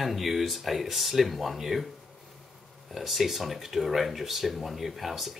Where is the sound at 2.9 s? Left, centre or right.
Centre.